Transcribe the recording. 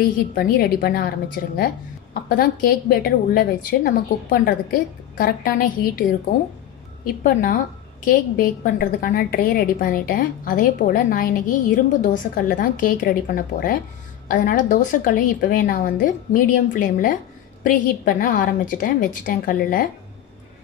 Preheat பண்ணி ready பண்ண ஆரம்பிச்சிருங்க. அப்போ தான் கேக் பேட்டர் உள்ளே வச்சு நம்ம குக் பண்ணுறதுக்கு கரெக்டான ஹீட் இருக்கும். இப்போ நான் கேக் பேக் பண்ணுறதுக்கான ட்ரே ரெடி பண்ணிட்டேன். அதே போல் நான் இன்றைக்கி இரும்பு தோசைக்கல்லில் தான் கேக் ரெடி பண்ண போகிறேன். அதனால் தோசைக்கல்லையும் இப்போவே நான் வந்து மீடியம் ஃப்ளேமில் ப்ரீஹீட் பண்ண ஆரம்பிச்சிட்டேன், வச்சுட்டேன் கல்லில்.